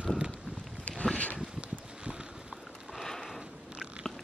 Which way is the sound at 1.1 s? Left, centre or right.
Left.